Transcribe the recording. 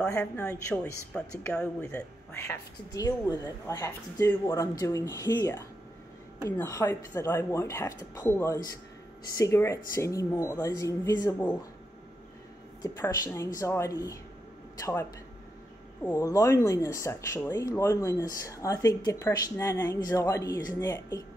I have no choice but to go with it. I have to deal with it. I have to do what I'm doing here in the hope that I won't have to pull those cigarettes anymore, those invisible depression, anxiety type, or loneliness actually. Loneliness. I think depression and anxiety is an